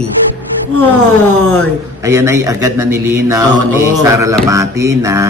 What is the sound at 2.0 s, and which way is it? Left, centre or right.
Speech, centre.